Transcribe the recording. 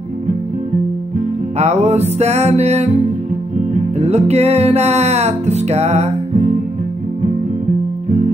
I was standing and looking at the sky.